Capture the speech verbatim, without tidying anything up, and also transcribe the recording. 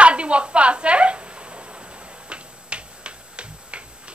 The work fast, eh?